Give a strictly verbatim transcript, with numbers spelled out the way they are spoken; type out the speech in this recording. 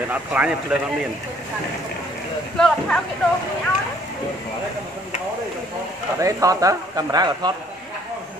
អត់ខ្លាញ់ទេភ្លើងអត់មាន ភ្លើងអត់ថើគេដូរគ្នាឲ្យ អត់ទេថតតើកាមេរ៉ាក៏ថត។